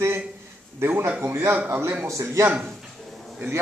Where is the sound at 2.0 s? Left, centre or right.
Right.